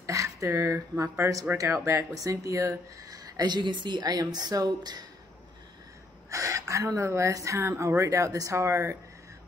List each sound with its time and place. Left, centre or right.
0.0 s speech: right
6.3 s speech: right